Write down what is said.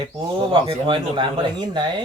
ปู่บอกค่อยๆ ลูกหลานบ่ได้ยินได